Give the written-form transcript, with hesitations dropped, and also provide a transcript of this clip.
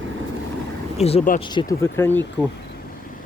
I zobaczcie tu w ekraniku.